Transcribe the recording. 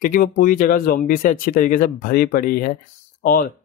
क्योंकि वो पूरी जगह ज़ॉम्बी से अच्छी तरीके से भरी पड़ी है। और